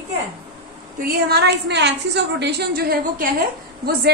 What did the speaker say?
ठीक है, तो ये हमारा इसमें axis of rotation जो है वो क्या है, वो z।